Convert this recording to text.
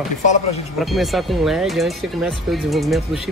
E fala pra gente. Para começar com LED, antes você começa pelo desenvolvimento do chip.